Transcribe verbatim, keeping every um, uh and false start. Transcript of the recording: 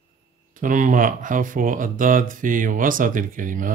ثم حرف الضاد في وسط الكلمة.